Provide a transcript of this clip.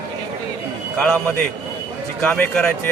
काळामध्ये जी कामे करायची.